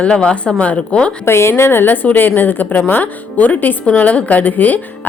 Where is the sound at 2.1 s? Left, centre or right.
Left.